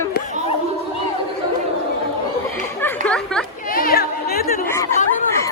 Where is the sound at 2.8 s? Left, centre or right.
Centre.